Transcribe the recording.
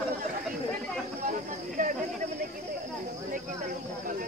Hindi naman nakikita. Nakikita.